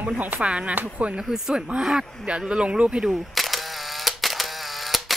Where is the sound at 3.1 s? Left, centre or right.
Centre.